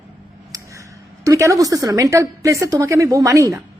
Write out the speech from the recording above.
তুমি কেন বুঝতেছো না? মেন্টাল প্লেসে তোমাকে আমি বউ মানিই না।